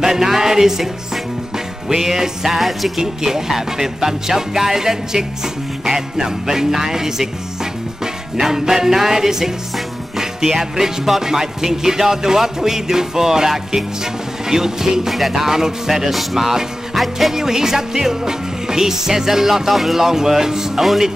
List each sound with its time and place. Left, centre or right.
0.0 s music: centre
2.5 s speech: centre
3.0 s music: centre
16.1 s speech: centre
17.3 s music: centre